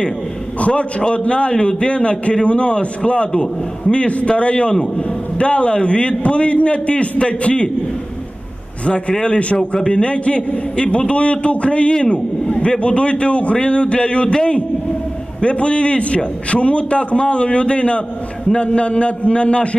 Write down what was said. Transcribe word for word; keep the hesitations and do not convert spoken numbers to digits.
Хоч одна людина керівного складу міста, району дала відповідь на ті статті. Закрилися в кабінеті і будують Україну. Ви будуєте Україну для людей? Ви подивіться, чому так мало людей на, на, на, на, на нашій